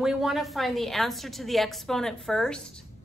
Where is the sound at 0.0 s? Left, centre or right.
Centre.